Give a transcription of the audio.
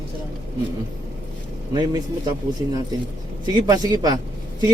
Ngayon mismo tapusin natin. Sige pa, sige pa. Sige.